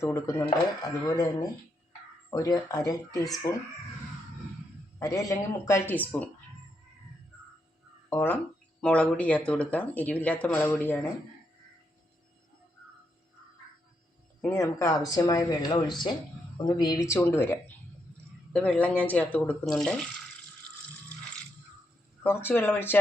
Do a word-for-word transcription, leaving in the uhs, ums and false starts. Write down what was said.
കൊടുക്കുന്നുണ്ട്. അതുപോലെ തന്നെ ഒരു അര ടീസ്പൂൺ, അര അല്ലെങ്കിൽ മുക്കാൽ ടീസ്പൂൺ ഓളം മുളക് പൊടി ചേർത്ത് കൊടുക്കാം. എരിവില്ലാത്ത മുളക് പൊടിയാണ്. ഇനി നമുക്ക് ആവശ്യമായ വെള്ളം ഒഴിച്ച് ഒന്ന് വേവിച്ചു കൊണ്ട് വരാം. ഇത് വെള്ളം ഞാൻ ചേർത്ത് കൊടുക്കുന്നുണ്ട്. കുറച്ച് വെള്ളം ഒഴിച്ചാൽ.